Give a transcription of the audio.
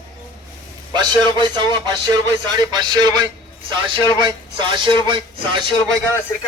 500 रुपये, 525 रुपये, 550 रुपये, 600 रुपये, 600 रुपये, 600 रुपये करा. श्रीकांत.